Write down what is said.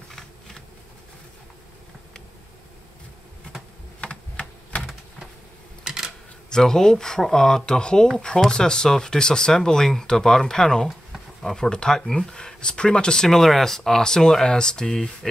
The whole process of disassembling the bottom panel for the Titan is pretty much similar as the